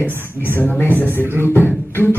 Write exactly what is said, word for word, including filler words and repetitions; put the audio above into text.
Mi sono messa seduta tutti.